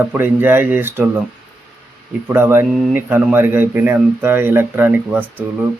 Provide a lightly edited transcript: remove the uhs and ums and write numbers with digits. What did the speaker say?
అప్పుడు ఎంజాయ్ చేసేటోళ్ళం. ఇప్పుడు అవన్నీ కనుమరుగైపోయినాయి. అంతా ఎలక్ట్రానిక్ వస్తువులు.